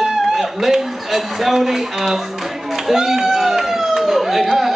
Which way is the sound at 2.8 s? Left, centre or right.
Centre.